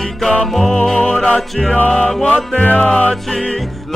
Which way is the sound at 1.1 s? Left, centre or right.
Left.